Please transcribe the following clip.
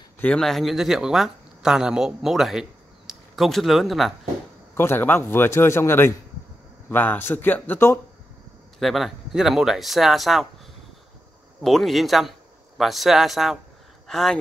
Thì hôm nay anh Nguyễn giới thiệu với các bác toàn là mẫu đẩy công suất lớn, tức là có thể các bác vừa chơi trong gia đình và sự kiện rất tốt. Đây bác này, thứ nhất là mẫu đẩy CA sao 4900 và CA sao.